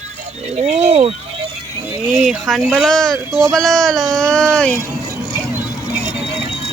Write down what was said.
โอ้ นี่คันเบ้อเร่อตัวเบ้อเร่อเลย